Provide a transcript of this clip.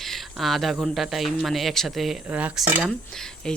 আধা ঘন্টা টাইম মানে একসাথে রাখছিলাম। এই।